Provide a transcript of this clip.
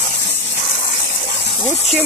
Вот чем.